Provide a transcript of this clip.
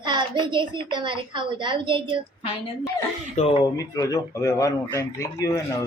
ખાવા બે જઈશું, તમારે ખાવું તો આવી જજો. તો મિત્રો, જો હવે વારનો ટાઈમ થઈ ગયો છે ને હવે.